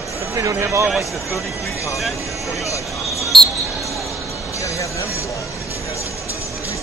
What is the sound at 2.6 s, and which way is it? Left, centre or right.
Music, left.